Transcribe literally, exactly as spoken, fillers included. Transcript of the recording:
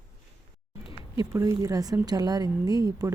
ఇప్పుడు ఇది రసం చల్లారింది. ఇప్పుడు.